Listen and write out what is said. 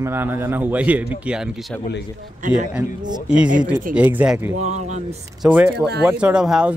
मेरा आना जाना हुआ ही है अभी कियान की को लेके। Yeah, and easy to exactly. So what sort of house?